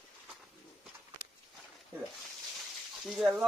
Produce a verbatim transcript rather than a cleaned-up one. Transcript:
ಇದೆ. ಈಗ ಎಲ್ಲ.